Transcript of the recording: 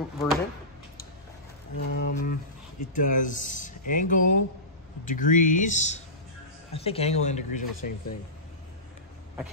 Version. It does angle, degrees. I think angle and degrees are the same thing. I